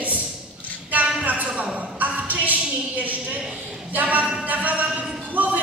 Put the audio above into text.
Tam pracowałam, a wcześniej jeszcze dawałabym głowę.